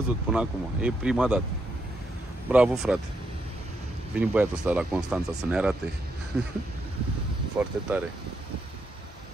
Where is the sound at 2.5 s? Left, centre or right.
Centre.